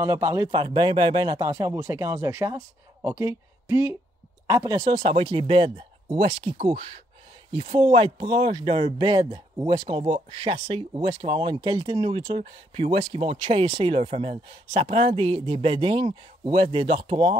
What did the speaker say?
On a parlé de faire bien, bien, bien attention à vos séquences de chasse, OK? Puis, après ça, ça va être les beds. Où est-ce qu'ils couchent? Il faut être proche d'un bed où est-ce qu'on va chasser, où est-ce qu'ils vont avoir une qualité de nourriture, puis où est-ce qu'ils vont chasser leurs femelles. Ça prend des beddings, où est-ce des dortoirs.